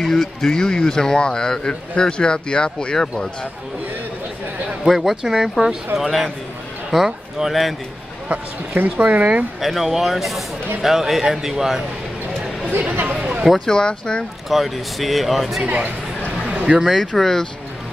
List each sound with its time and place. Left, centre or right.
0.1 s speech: centre
4.8 s speech: centre
5.2 s a man's voice: centre
5.9 s speech: centre
8.7 s speech: right
9.6 s a man's voice: centre
12.9 s speech: right
13.7 s speech: left
14.5 s speech: centre
16.6 s speech: right
17.2 s speech: centre